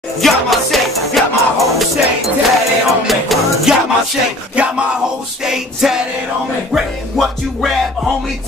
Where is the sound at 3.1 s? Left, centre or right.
Centre.